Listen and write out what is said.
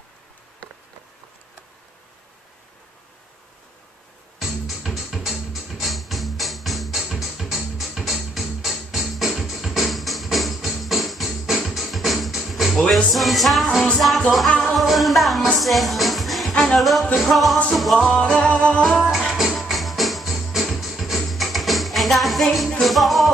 Well, sometimes I go out by myself and I look across the water, and I think of all.